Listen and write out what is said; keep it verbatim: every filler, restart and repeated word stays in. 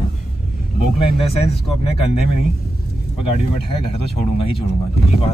बोकला in the sense इसको अपने कंधे में नहीं और गाड़ी में बैठा के घर तो छोड़ूंगा ही छोड़ूंगा, क्योंकि वहाँ।